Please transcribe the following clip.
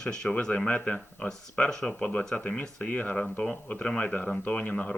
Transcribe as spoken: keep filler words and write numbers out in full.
Що ви займете ось з першого по двадцяте місце і гарантов... отримаєте гарантовані нагороди.